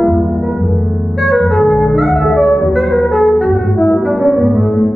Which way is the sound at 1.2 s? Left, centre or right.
Centre.